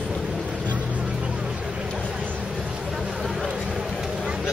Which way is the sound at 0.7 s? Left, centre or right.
Right.